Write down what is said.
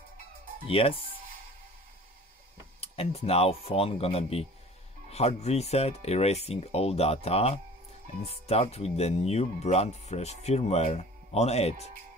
Yes. And now phone gonna be hard reset, erasing all data, and start with the new brand fresh firmware on it.